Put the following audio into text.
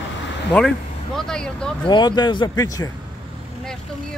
Molim? Voda je dobra? Voda je za piće. Nešto mi je.